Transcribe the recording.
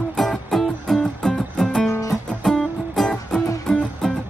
(no speech)